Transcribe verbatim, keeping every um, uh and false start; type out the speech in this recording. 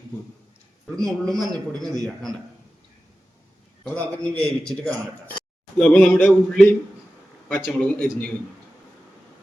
ഉപ്പ്, ഒരു നുള്ളു മഞ്ഞപ്പൊടി മതി കണ്ട. അപ്പോൾ നമുക്ക് ഇനി വേവിച്ചിട്ട് കാണാം കേട്ടോ. അപ്പോൾ നമ്മുടെ ഉള്ളിയും പച്ചമുളകും എരിഞ്ഞു കഴിഞ്ഞു.